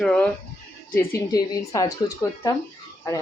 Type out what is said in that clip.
Dressing table সাজগোজ করতাম। আর।